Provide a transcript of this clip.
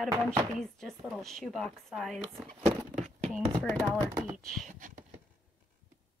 Got a bunch of these just little shoebox size things for $1 each.